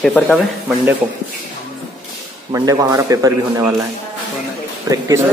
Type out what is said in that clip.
Paper कब है? Monday को। मंडे को हमारा पेपर भी होने वाला है। प्रैक्टिस।